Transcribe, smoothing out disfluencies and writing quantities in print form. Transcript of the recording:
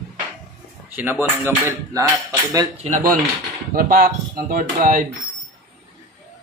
Sinabon hanggang belt. Lahat, pati belt, sinabon. Repack ng third drive.